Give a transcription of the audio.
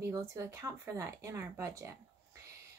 Be able to account for that in our budget.